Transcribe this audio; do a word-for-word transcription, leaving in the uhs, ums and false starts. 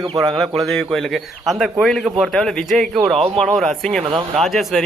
போறாங்களா குலதெய்வ கோயிலுக்கு. அந்த கோயிலுக்கு போகிற தேவையில்ல விஜய்க்கு ஒரு அவமானம், ஒரு அசிங்கம் தான். ராஜேஸ்வரி.